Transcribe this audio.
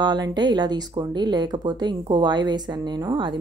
కావాలంటే ఇలా తీసుకోండి, లేకపోతే ఇంకో వాయి వేసాను నేను, అది.